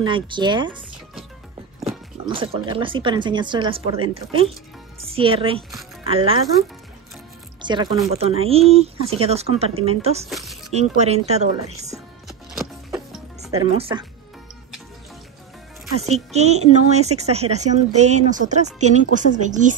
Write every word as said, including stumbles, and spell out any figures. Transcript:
Una Guess. Vamos a colgarla así para enseñárselas por dentro, ¿ok? Cierre al lado. Cierra con un botón ahí. Así que dos compartimentos en cuarenta dólares. Está hermosa. Así que no es exageración de nosotras. Tienen cosas bellísimas.